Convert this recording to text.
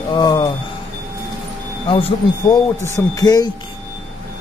Oh, I was looking forward to some cake.